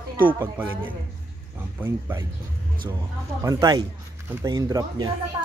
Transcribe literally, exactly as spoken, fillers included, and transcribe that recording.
two pag pa ganyan. one point five. So, pantay. Pantay yung drop niya.